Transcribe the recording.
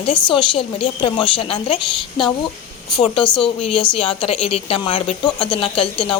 ಅಂದರೆ social media promotion. ಅಂದರೆ ನಾವು ಫೋಟೋಸು, ವೀಡಿಯೋಸು ಯಾವ ಥರ ಎಡಿಟ್ನ ಮಾಡಿಬಿಟ್ಟು ಅದನ್ನು ಕಲಿತು ನಾವು.